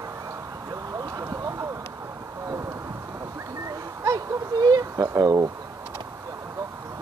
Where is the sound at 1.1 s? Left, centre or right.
Right.